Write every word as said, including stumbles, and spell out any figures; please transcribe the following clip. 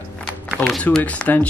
O two extension.